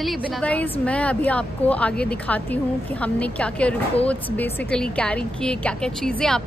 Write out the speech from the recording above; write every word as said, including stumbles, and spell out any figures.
बिना गाइज मैं अभी आपको आगे दिखाती हूँ कि हमने क्या क्या reports basically carry किए, क्या क्या चीज़ें आप।